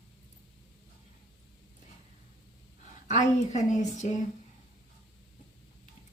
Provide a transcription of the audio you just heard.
I এখানে এসছে।